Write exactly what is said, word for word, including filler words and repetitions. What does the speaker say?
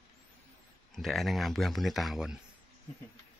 Ndek eneng ambu-ambune tawon.